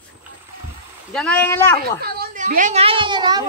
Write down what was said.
Ya no hay en el agua. Bien hay en el agua.